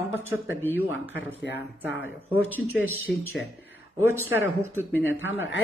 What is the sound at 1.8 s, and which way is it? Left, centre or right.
A woman's voice, centre.